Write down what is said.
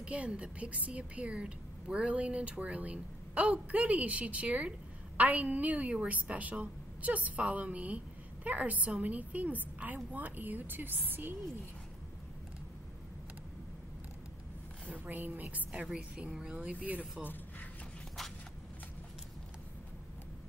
Again the pixie appeared, whirling and twirling. "Oh, goody," she cheered. "I knew you were special. Just follow me. There are so many things I want you to see." The rain makes everything really beautiful.